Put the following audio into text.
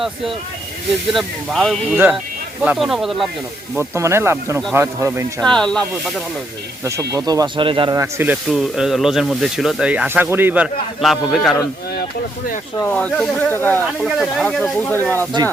আছে যে যেটা ভাবে বুঝা লাভ বর্তমানে বাজার লাভজনক। বর্তমানে লাভজনক হয়তো হবে ইনশাআল্লাহ। হ্যাঁ, লাভ হবে, বাজার ভালো হবে। দর্শক, গত বছরে যারা রাখছিল একটু লজের মধ্যে ছিল, তাই আশা করি এবার লাভ হবে, কারণ কোলেস্টোরে 124 টাকা, কোলেস্টোর ভাড়া সহ পৌঁছানি মাল আছে না।